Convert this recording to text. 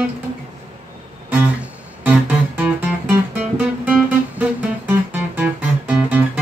(no speech)